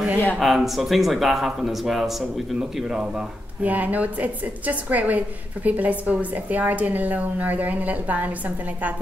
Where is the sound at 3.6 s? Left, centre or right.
Right.